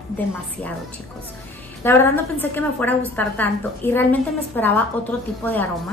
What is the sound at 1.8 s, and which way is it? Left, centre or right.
A woman's voice, centre.